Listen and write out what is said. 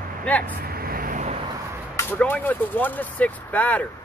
Next, we're going with the 1-to-6 batter.